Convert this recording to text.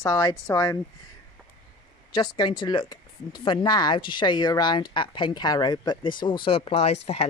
Side, so I'm just going to look for now to show you around at Pencarrow, but this also applies for